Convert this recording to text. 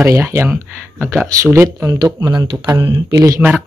Ya, yang agak sulit untuk menentukan pilih merek.